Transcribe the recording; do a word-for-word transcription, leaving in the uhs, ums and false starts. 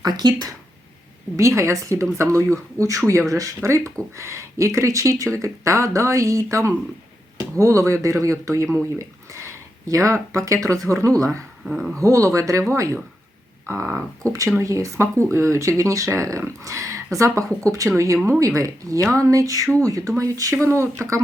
А кіт бігає слідом за мною, учує вже ж рибку і кричить чоловік: та дай їй там голови одірви від тої мойви. Я пакет розгорнула, е, голови одриваю, а копченої смаку, е, чи вірніше, запаху копченої мойви я не чую. Думаю, чи воно така.